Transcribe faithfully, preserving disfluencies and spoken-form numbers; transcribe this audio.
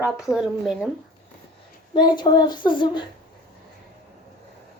Çoraplarım benim. Ben çorapsızım.